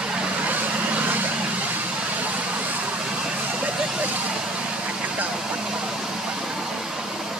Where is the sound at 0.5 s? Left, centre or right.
Right.